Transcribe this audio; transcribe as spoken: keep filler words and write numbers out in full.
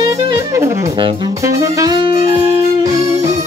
(no speech)